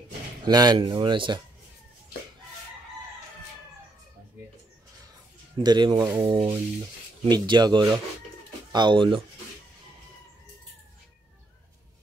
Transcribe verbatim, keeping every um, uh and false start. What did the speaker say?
Nan, wala siya. Dari mga on media goro. A uno.